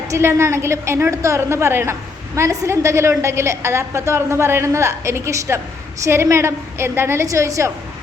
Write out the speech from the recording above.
പറ്റില്ല എന്നാണെങ്കിലും എന്നോട് തുറന്ന് പറയണം. മനസ്സിലെന്തെങ്കിലും ഉണ്ടെങ്കിൽ അത് അപ്പം തുറന്ന് പറയണമെന്നതാ എനിക്കിഷ്ടം. ശരി മേഡം, എന്താണേലും ചോദിച്ചോ.